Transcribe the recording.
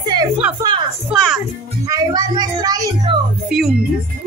Fua, fua, fua. Ahí va nuestra intro. Fium.